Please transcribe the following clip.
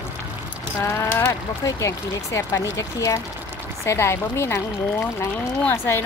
ปาด บ่เคยแกงขี้เหล็กแซ่บปานนี้จักเทื่อ เสียดายบ่มีหนังหมู หนังงัวใส่